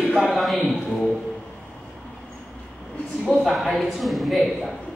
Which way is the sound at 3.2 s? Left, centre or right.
Centre.